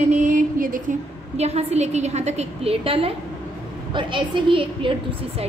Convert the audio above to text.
मैंने ये देखें यहाँ से लेके यहाँ तक एक प्लेट डाला है और ऐसे ही एक प्लेट दूसरी साइड।